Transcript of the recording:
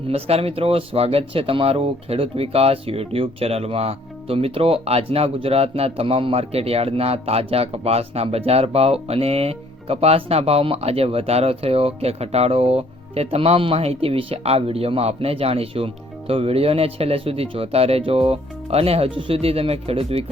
નમસ્કાર મિત્રો, સ્વાગત છે તમારું ખેડૂત વિકાસ યુટ્યુબ ચેનલમાં. તો મિત્રો, આજના ગુજરાતના તમામ માર્કેટ યાર્ડના તાજા કપાસના બજાર ભાવ અને કપાસના ભાવમાં આજે વધારો થયો કે ઘટાડો, તે તમામ માહિતી વિશે આ વિડીયોમાં આપણે જાણીશું. તો વિડીયોને છેલ્લે સુધી જોતા રહેજો અને હજુ સુધી તમે ખેડૂત વિકાસ